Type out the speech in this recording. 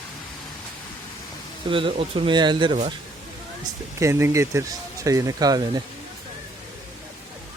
İşte böyle oturma yerleri var. İşte kendin getir çayını kahveni.